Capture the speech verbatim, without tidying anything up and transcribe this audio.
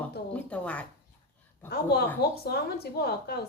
โต มิตรวา เอาบอกหกสองมันสิบ่ออกเก้า